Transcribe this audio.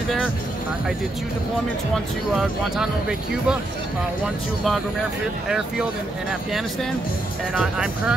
There. I did two deployments, one to Guantanamo Bay, Cuba, one to Bagram Airfield in Afghanistan, and I'm currently